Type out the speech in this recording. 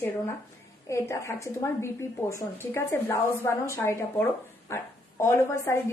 ছেড়ো না। এটা থাকছে তোমার বিপি পোর্শন, ঠিক আছে? ব্লাউজ বানাও, শাড়িটা পরো। আর অল ওভার শাড়ি।